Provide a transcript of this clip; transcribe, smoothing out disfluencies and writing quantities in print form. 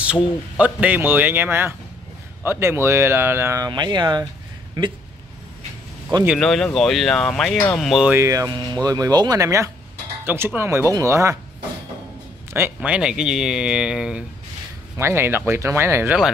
Su SD10 anh em ha. SD10 là máy mix, có nhiều nơi nó gọi là máy 10 10 14 anh em nhé. Công suất nó 14 ngựa ha. Đấy, máy này cái gì, máy này đặc biệt, máy này rất là.